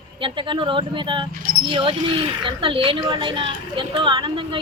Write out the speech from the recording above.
ఎంతగానో రోడ్డు మీద ఈ రోజుని ఎంత లేని వాళ్ళైనా ఎంతో ఆనందంగా.